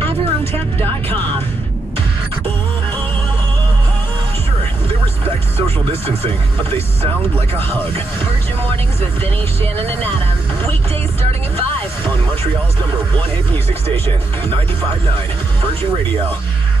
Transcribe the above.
Avirotech.com. Sure, they respect social distancing, but they sound like a hug. Virgin Mornings with Vinny, Shannon, and Adam. Weekdays starting at 5. On Montreal's number one hit music station, 95.9 Virgin Radio.